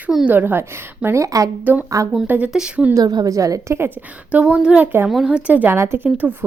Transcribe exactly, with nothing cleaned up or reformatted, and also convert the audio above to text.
সুন্দর হয়, মানে একদম আগুনটা যাতে সুন্দরভাবে জ্বলে, ঠিক আছে? তো বন্ধুরা, কেমন হচ্ছে জানাতে কিন্তু।